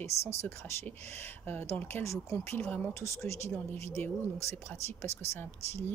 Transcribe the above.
Sans se cracher, dans lequel je compile vraiment tout ce que je dis dans les vidéos. Donc c'est pratique parce que c'est un petit livre.